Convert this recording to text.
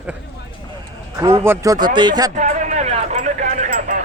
ครูมวลชนสเตชั่น